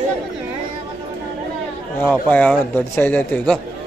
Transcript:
ಅಪ್ಪ, ಯಾವ ದೊಡ್ಡ ಸೈಜ್ ಐತಿ ಇದು.